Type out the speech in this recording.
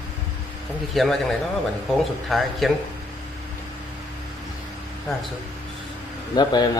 ผมจะเขียนว่าจังไหนเนาะบัดนี้โค้งสุดท้ายเขียนล่าสุด แล้วไป